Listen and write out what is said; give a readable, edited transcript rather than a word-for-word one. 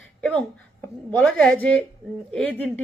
এবং বলা যায় যে এই দিনটি।